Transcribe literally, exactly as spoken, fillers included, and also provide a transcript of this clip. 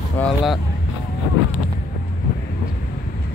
Hvala.